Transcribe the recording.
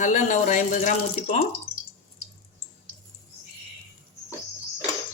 நல்லெண்ணெய் ஒரு 50 கிராம் ஊற்றிப்போம்.